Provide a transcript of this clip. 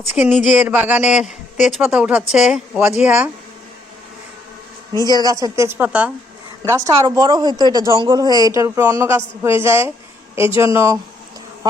আজকে নিজের বাগানের তেজপাতা উঠাচ্ছে ওয়াজিহা, নিজের গাছের তেজপাতা। গাছটা আরো বড় হইতো, এটা জঙ্গল হয়ে এটার উপরে অন্য গাছ হয়ে যায়, এর জন্য।